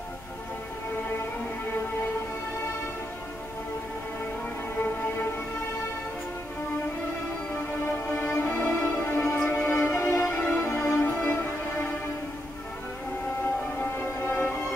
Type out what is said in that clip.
(no speech)